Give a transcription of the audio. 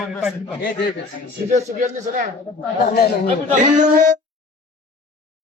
Lilong.